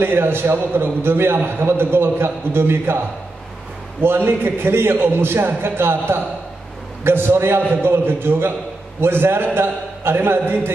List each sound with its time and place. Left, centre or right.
0.0 s a man's voice: right